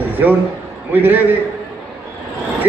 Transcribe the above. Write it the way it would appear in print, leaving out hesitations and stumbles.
Muy breve.